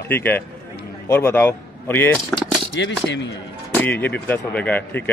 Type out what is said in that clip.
ठीक है, और बताओ। और ये भी सेम ही है। ये भी 50 रुपये का है, ठीक है।